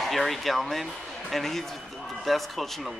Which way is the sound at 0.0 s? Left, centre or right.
Centre.